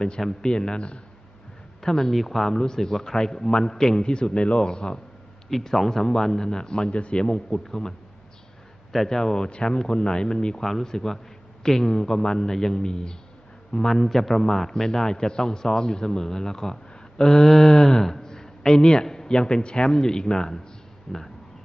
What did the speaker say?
เป็นแชมเปี้ยนแล้วนะ ถ้ามันมีความรู้สึกว่าใครมันเก่งที่สุดในโลกแล้วครับอีก 2-3 วันนะมันจะเสียมงกุฎของมัน แต่เจ้าแชมป์คนไหนมันมีความรู้สึกว่าเก่งกว่ามันนะยังมี มันจะประมาทไม่ได้จะต้องซ้อมอยู่เสมอแล้วก็ ไอเนี่ยยังเป็นแชมป์อยู่อีกนาน นะ